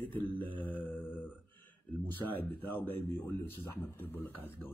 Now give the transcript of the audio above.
لقيت المساعد بتاعه جاي بيقول لي الأستاذ أحمد بدير بيقول لك عايز.